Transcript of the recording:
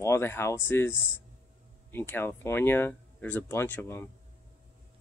All the houses in California, there's a bunch of them.